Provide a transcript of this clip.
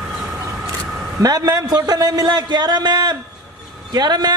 Ma'am ma'am photo नहीं मिला। Kiara ma'am, Kiara ma'am.